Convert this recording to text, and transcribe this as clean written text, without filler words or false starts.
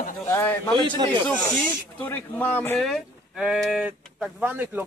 Mamy trzy miejscówki, w których mamy tak zwanych.